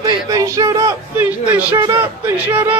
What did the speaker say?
They showed up. They showed up. They showed up.